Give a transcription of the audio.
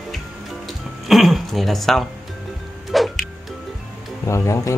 Vậy là xong. Rồi gắn cái.